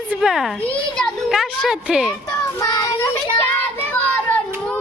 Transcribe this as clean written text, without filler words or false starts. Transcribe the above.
নাচবা? কার সাথে?